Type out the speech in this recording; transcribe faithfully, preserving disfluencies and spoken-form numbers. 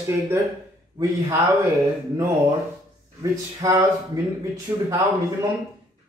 Take that we have a node which has min, which should have minimum.